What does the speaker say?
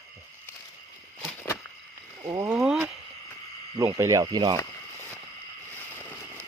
โอ้ย ลงไปแล้วพี่น้อง